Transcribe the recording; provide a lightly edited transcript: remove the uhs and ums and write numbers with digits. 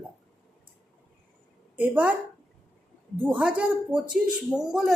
এবার 2025 মঙ্গলের।